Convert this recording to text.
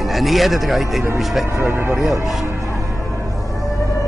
And he had a great deal of respect for everybody else.